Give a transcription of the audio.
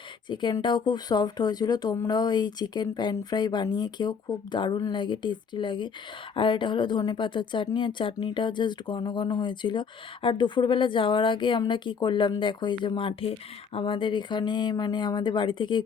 চিকেনটাও খুব সফট হয়েছিল। তোমরাও এই chicken pan fry বানিয়ে খেয়েও খুব দারুণ লাগে, টেস্টি লাগে। আর এটা হলো ধনে পাতার চাটনি, আর চাটনিটাও জাস্ট ঘন ঘন হয়েছিল। আর দুপুরবেলা যাওয়ার আগে আমরা কি করলাম দেখো, এই যে মাঠে আমাদের এখানে মানে আমাদের বাড়ি থেকে।